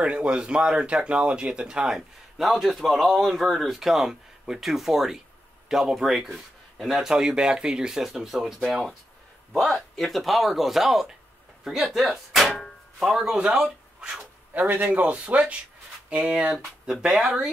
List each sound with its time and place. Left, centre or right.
0.0 s speech: centre
9.5 s speech: centre
14.5 s a man's voice: right; by 17.5 s centre